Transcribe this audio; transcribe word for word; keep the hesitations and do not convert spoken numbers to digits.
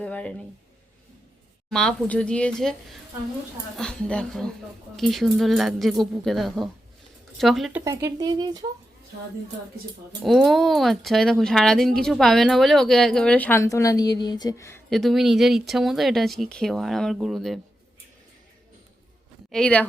পারেনি। মা পুজো দিয়েছে, দেখো কি সুন্দর লাগছে গপুকে। দেখো চকলেটটা প্যাকেট দিয়ে দিয়েছো। ও আচ্ছা, এই দেখো সারাদিন কিছু পাবে না বলে ওকে একেবারে সান্ত্বনা দিয়ে দিয়েছে যে তুমি নিজের ইচ্ছা মতো এটা আজকে খেও। আর আমার গুরুদেব এই দেখো।